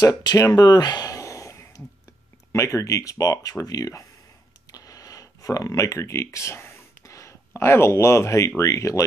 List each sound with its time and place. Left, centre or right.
0.0 s speech: left
4.6 s a sound: left
8.5 s speech: left